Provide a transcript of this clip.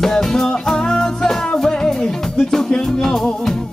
There's no other way that you can go.